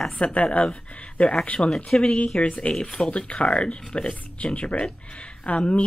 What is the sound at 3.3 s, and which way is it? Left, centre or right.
Speech, left.